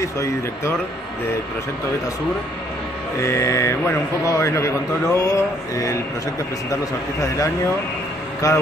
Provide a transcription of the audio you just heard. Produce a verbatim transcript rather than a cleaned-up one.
Soy director del proyecto Beta Sur. Eh, bueno, un poco es lo que contó Lobo. El proyecto es presentar los artistas del año. Cada